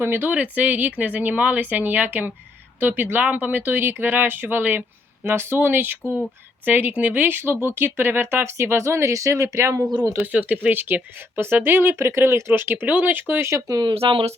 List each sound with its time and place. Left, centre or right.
0.0 s speech: right
10.3 s speech: centre
13.7 s speech: right